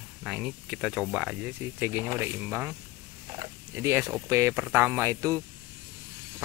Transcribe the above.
Nah, ini kita coba aja sih, CG nya udah imbang. Jadi SOP pertama itu.